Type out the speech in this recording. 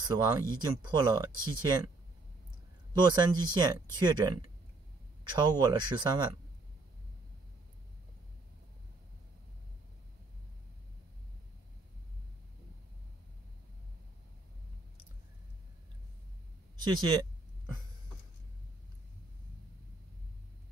死亡已经破了7000，洛杉矶县确诊超过了13万。谢谢。